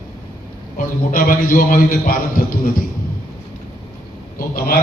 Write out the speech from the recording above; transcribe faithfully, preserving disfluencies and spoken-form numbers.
પણ મોટાભાગે જોવામાં આવ્યું કે પાલન થતું નથી. તો તમારા.